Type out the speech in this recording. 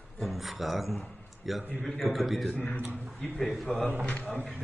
Um Fragen. Ja, ich würde gerne bei diesem E-Paper anknüpfen.